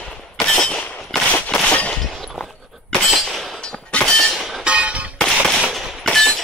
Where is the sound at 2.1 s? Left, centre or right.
Centre.